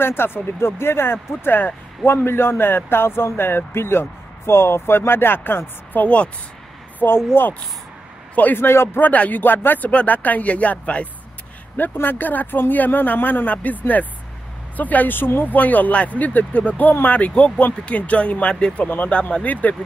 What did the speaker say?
Renters for Davido, give and put 1 million thousand billion for Imade account. For what? For what? For if na your brother, you go advise your brother that kind of advice. Make una get out from here, man, a man on a business. Sophia, you should move on your life. Leave the people, go marry, go born pikin, join Imade from another man. Leave the